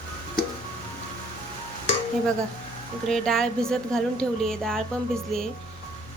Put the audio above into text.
हे बघा, इकडे डाळ भिजत घालून ठेवली आहे, डाळ पण भिजली आहे.